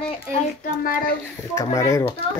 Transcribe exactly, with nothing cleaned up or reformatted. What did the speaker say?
El camarógrafo. El camarero.